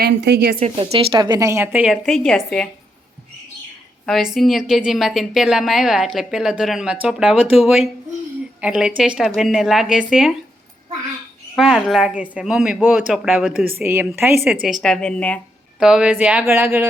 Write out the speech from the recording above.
Time થઈ ગયો છે તો ચેષ્ટાબેન અહીંયા તૈયાર થઈ ગયા છે. હવે સિનિયર કેજીમાંથી પહેલાંમાં આવ્યા એટલે પહેલા ધોરણમાં ચોપડા વધુ હોય એટલે ચેષ્ટાબેનને લાગે છે વાર લાગે છે, મમ્મી બહુ ચોપડા વધુ છે એમ થાય છે ચેષ્ટાબેનને. તો હવે જે આગળ આગળ.